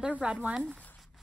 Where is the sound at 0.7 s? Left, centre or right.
Left.